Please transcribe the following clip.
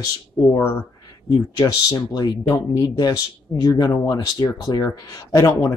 Or you just simply don't need this, you're going to want to steer clear. I don't want to